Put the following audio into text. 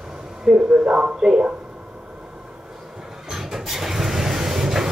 Huvudentré.